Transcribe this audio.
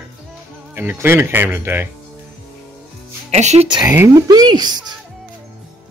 And the cleaner came today, and she tamed the beast.